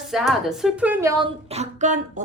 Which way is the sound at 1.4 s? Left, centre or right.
Right.